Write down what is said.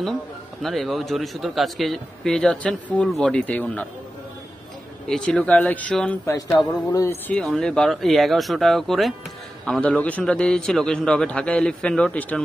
আপনারা এভাবে জরি সুতোর কাজকে পেয়ে যাচ্ছেন ফুল বডিতে ওনার। এই ছিল কালেকশন। প্রাইসটা আবারও বলে দিচ্ছি, অনলি 1100 টাকা করে। আমাদের লোকেশনটা দিয়ে দিচ্ছি, লোকেশনটা হবে ঢাকা elephant road, eastern.